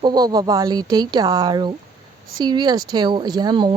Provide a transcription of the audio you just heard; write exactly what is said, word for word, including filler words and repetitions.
ပေါ့ပေါ့ပါပါလေး date တာတို့ serious ထဲကိုအရမ်းမ